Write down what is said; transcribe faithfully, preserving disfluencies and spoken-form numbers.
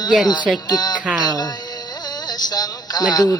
ยันสกิจข่าว มาดู